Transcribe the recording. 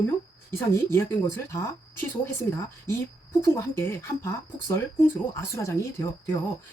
명 이상이 예약된 것을 다 취소했습니다. 이 폭풍과 함께 한파, 폭설, 홍수로 아수라장이 되어.